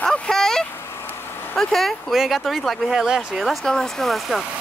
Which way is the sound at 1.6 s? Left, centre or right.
Centre.